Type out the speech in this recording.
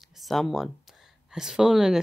Someone has fallen.